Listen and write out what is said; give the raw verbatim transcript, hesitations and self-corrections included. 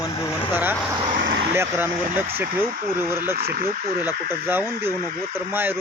बिवण करा, लेकरांवर लक्ष ठेव, पोरीवर लक्ष ठेव, पोरीला कुठं जाऊन देऊ नको. तर मायरू.